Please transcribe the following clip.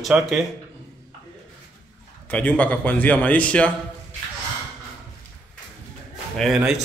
Chake kajumba ka kuanzia maisha na hichi.